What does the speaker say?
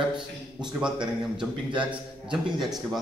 उसके बाद करेंगे हम jumping jacks. Jumping jacks के बाद।